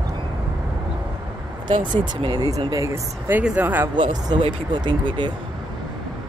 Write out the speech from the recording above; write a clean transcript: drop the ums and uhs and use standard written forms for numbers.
Don't see too many of these in Vegas. Vegas don't have wealth the way people think we do.